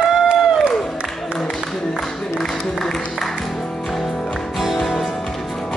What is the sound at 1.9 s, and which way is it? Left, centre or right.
Music, centre.